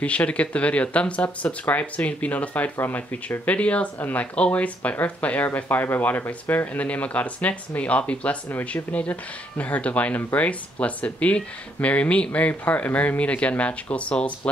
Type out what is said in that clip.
Be sure to give the video a thumbs up, subscribe so you'll be notified for all my future videos, and like always, by earth, by air, by fire, by water, by spirit, in the name of Goddess Nyx, may you all be blessed and rejuvenated in her divine embrace. Blessed be. Merry meet, merry part, and merry meet again, magical souls.